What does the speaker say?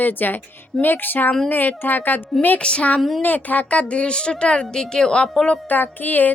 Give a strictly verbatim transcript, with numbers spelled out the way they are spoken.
যায়। মেঘ সামনে থাকা মেঘ সামনে থাকা দৃশ্যটার দিকে অপলক তাকিয়ে।